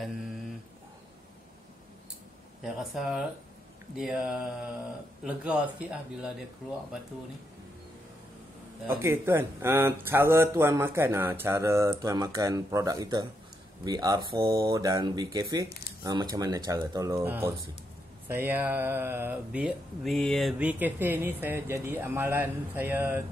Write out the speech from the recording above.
Dan saya rasa dia lega sikit lah bila dia keluar batu ni. Okey tuan, cara tuan makan, cara tuan makan produk kita VR4 dan V Cafe, macam mana cara? Tolong kongsi. Saya V Cafe ni saya jadi amalan saya.